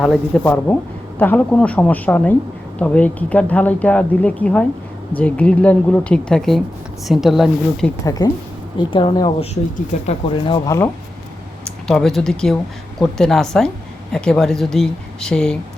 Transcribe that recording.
ঢালাই দিতে পারবো, তাহলে কোনো সমস্যা নেই। তবে কিকার ঢালাইটা দিলে কি হয় যে গ্রিড লাইনগুলো ঠিক থাকে, সেন্টার লাইনগুলো ঠিক থাকে, এই কারণে অবশ্যই কিকারটা করে নেওয়া ভালো। তবে যদি কেউ করতে না চায়, একেবারে যদি সে